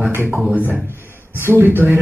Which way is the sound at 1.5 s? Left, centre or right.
Right.